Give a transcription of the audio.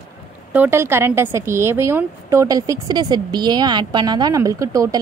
Total current asset ஏவையும் total fixed asset பியையும் add பண்ணால் தான் நம்மளுக்கு டோட்டல்.